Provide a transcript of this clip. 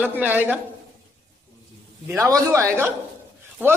में आएगा? बिला वजू आएगा।